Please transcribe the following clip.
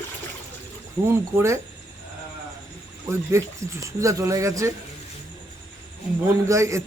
খুন করে ওই ব্যক্তি সোজা চলে গেছে বনগাঁয়।